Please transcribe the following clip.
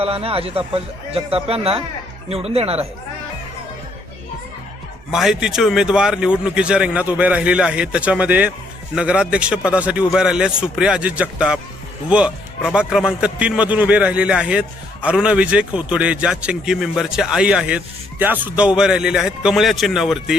आणि अजित आप्पा जगताप यांना निवडून देणार आहे. महायुतीचे उमेदवार निवडणुकीच्या रिंगणात उभे राहिलेले आहेत. त्याच्यामध्ये नगराध्यक्ष पदासाठी उभे राहिले आहेत सुप्रिया अजित जगताप व प्रभाग क्रमांक 3 मधून उभे राहिलेले आहेत अरुणा विजय खवतोडे, ज्या चंकी मेंबरच्या आई आहेत, त्या सुद्धा उभ्या राहिलेल्या आहेत कमळ या चिन्हावरती.